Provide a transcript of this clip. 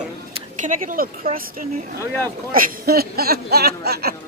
Can I get a little crust in here? Oh yeah, of course.